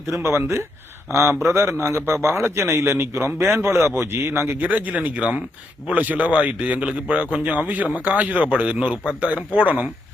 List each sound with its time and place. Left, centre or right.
0.0 s speech: right
4.6 s speech: right